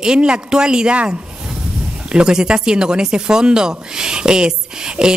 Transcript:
En la actualidad, lo que se está haciendo con ese fondo es